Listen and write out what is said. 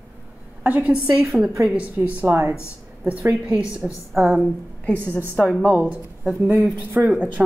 As you can see from the previous few slides, the three pieces of stone mould have moved through a